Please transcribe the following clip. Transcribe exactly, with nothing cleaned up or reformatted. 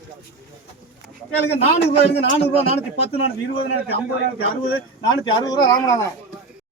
கேளுங்க, நானூறு ரூபா நானூறு ரூபா, நானூத்தி பத்து, நானூத்தி இருபது, நானூத்தி ஐம்பது, நானூத்தி அறுபது, நானூத்தி அறுபது ரூபா ராமநாதன்.